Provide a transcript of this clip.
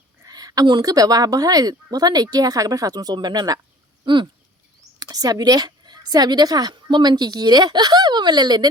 องุ่นคือแบบว่าบ่ทันได้แก่ค่ะ เป็นค่ะ ส้มๆ แบบนั้นล่ะ แซ่บอยู่เด้ แซ่บอยู่เด้ค่ะ บ่แม่นขี้ๆ เด้ บ่แม่นเล่นๆ เด้